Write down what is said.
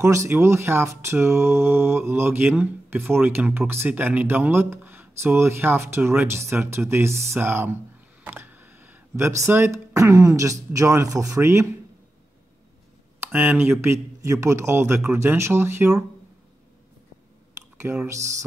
Course, you will have to log in before you can proceed any download. So we'll have to register to this website. Just join for free, and you put all the credentials here. Of course,